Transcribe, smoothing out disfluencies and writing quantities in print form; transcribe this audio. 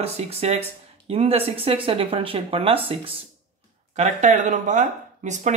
6x. இந்த 6x differentiate பண்ணால் 6. கரெக்டாக எழுதணும்ப்பா, மிஸ் பண்ணி.